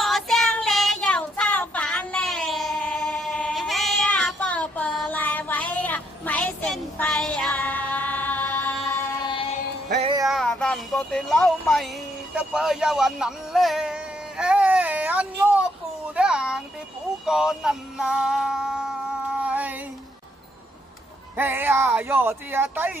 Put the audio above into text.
香嘞，又炒饭嘞，嘿呀，伯伯来喂呀，没心费呀。嘿呀，咱个的老妹的不要问难嘞，哎，俺我不当的不过难来。嘿呀，哟这带。